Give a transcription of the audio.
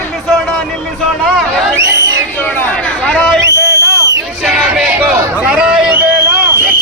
ನಿಲ್ಲಿಸೋಣ, ನಿಲ್ಲಿಸೋಣ. ಸರಾಯಿ ಬೇಡ, ಸರಾಯಿ ಬೇಡ.